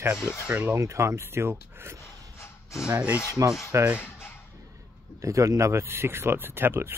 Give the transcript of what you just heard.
Tablets for a long time still. And that each month, so they've got another 6 lots of tablets.